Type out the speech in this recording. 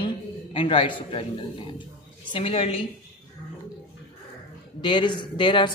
And right suprarenal gland. Similarly, there are